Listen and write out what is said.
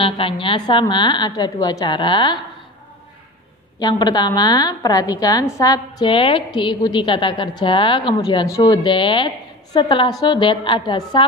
Menggunakannya sama, ada dua cara. Yang pertama, perhatikan subjek diikuti kata kerja, kemudian so that. Setelah so that ada.